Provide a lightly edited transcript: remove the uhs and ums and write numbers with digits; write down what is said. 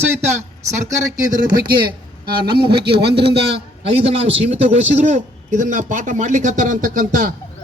ಸಹಿತ ಸರ್ಕಾರಕ್ಕೆ ಇದರ ಬಗ್ಗೆ ನಮ್ಮ ಬಗ್ಗೆ 1ರಿಂದ 5 ನಾವು ಸೀಮಿತಗೊಳಿಸಿದ್ರು ಇದನ್ನು ಪಾಠ ಮಾಡ್ಲಿಕ್ಕತ್ತಾರ ಅಂತಕ್ಕಂಥ.